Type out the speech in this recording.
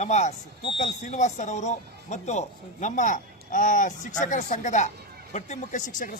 ನಮ್ಮ ತೂಕಲ್ ಶ್ರೀನಿವಾಸ್ ಸರ್ ಅವರು ಮತ್ತು ನಮ್ಮ ಶಿಕ್ಷಕರ ಸಂಘದ ಬಡ್ತಿ ಮುಖ್ಯ ಶಿಕ್ಷಕರ.